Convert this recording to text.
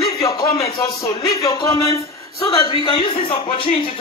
Leave your comments also. Leave your comments so that we can use this opportunity to.